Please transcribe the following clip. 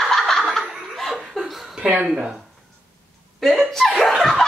Panda. Bitch.